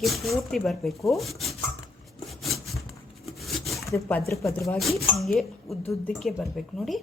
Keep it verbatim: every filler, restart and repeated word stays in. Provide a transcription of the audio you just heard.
ಪೂರ್ತಿ ಬರಬೇಕು. ಅದು ಪದ್ರ ಪದ್ರವಾಗಿ ಹಿಂಗೆ ಉದ್ದುದ್ದಕ್ಕೆ ಬರಬೇಕು ನೋಡಿ.